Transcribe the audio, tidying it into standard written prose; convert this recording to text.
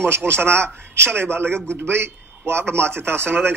Mashquulsanaa shalay baa laga gudbay, waa dhammaatay taasina.